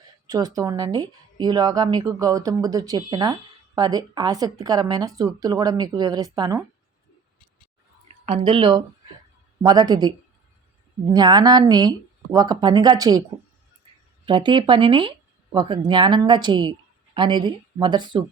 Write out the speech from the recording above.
చూస్తూ ఉండండి. ఈలోగా మీకు గౌతమ బుద్ధుడు చెప్పిన 10 ఆసక్తికరమైన సూక్తులు కూడా మీకు వివరిస్తాను. అందులో మొదటిది, జ్ఞానాన్ని ఒక పనిగా చేయకు, ప్రతి పనిని ఒక జ్ఞానంగా చెయ్యి అనేది మొదటి సూక్తి.